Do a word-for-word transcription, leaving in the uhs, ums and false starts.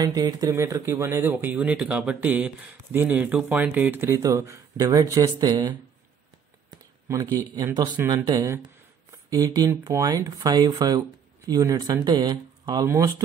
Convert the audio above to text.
Point eight three meter cube అనేది ఒక unit కాబట్టి దీన్ని two point eight త్రీతో divide చేస్తే మనకి ఎంత వస్తుందంటే eighteen point five five units, అంటే ఆల్మోస్ట్.